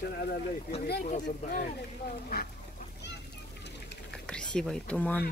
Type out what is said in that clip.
Как красиво и туман.